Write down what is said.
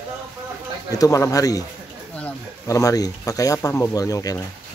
Itu malam hari. Malam. Malam hari. Pakai apa bobol nyongkelnya?